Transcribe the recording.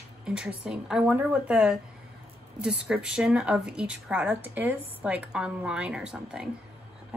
Interesting. I wonder what the description of each product is, like online or something.